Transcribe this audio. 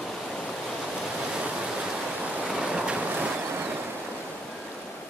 (no speech)